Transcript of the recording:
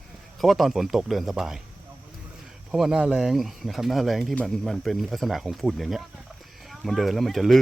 เขาว่าตอนฝนตกเดินสบาย เพราะว่าหน้าแล้งนะครับ หน้าแล้งที่มันเป็นลักษณะของฝุ่นอย่างเงี้ย มันเดินแล้วมันจะลื่น